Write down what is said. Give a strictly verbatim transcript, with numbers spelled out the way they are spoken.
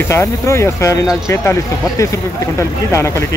किसान मित्रों, यह सोयाबीन आज पैंतालीस सौ बत्तीस रुपये प्रति क्विंटल बिकी। दाना क्वालिटी।